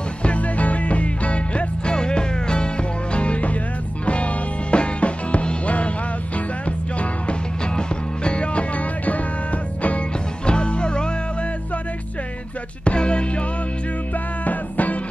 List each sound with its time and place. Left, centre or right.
0.2 s music: left
7.7 s music: left
10.4 s music: left
12.8 s music: left
14.4 s music: left